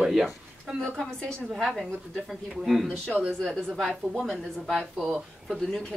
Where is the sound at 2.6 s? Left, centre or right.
Centre.